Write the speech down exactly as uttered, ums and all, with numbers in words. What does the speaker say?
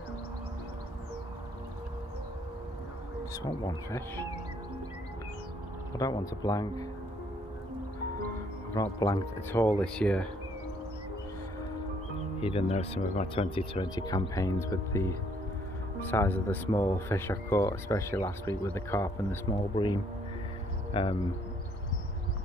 Just want one fish. I don't want to blank. I've not blanked at all this year, even though some of my twenty twenty campaigns with the size of the small fish I caught, especially last week with the carp and the small bream, um,